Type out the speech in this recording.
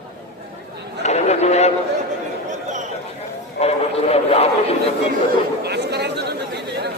আমরা বলছিলাম যে।